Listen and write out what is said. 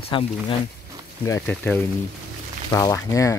Sambungan, nggak ada daun bawahnya.